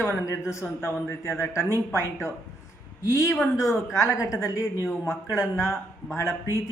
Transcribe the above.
ನಿರ್ಧರಿಸುವಂಥ ಒಂದು ರೀತಿಯಾದ turning point. ಈ ಒಂದು ಕಾಲಘಟ್ಟದಲ್ಲಿ ನೀವು ಮಕ್ಕಳನ್ನು ಬಹಳ ಪ್ರೀತಿ.